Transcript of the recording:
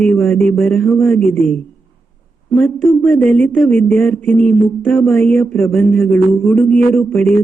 ವಾದಿ ಬರಹವಾಗಿದೆ. ಮತ್ತೊಬ್ಬ ದಲಿತ ವಿದ್ಯಾರ್ಥಿನಿ ಮುಕ್ತಾಬಾಯಿಯ ಪ್ರಬಂಧಗಳು ಹುಡುಗಿಯರು.